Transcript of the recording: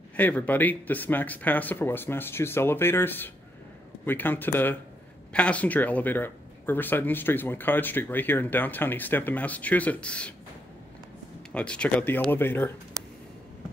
Hey everybody, this is Max Passa for West Massachusetts Elevators. We come to the passenger elevator at Riverside Industries, 1 Cottage Street, right here in downtown Easthampton, Massachusetts. Let's check out the elevator.